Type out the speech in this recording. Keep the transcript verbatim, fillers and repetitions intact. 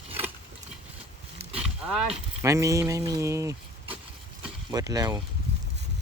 ไม่มีไม่มี เบิดแล้ว